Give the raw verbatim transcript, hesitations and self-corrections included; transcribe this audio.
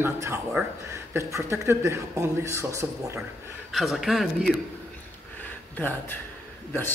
Tower that protected the only source of water. Hezekiah knew that the